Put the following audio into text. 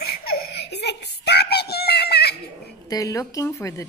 He's like, stop it, Mama! They're looking for the